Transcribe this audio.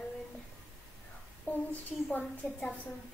All she wanted to have some.